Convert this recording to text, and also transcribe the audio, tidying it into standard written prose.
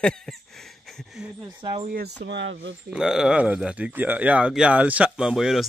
Me just a waste my No, that. Yeah, shot man, but you just